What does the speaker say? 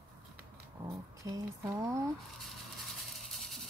이렇게 해서.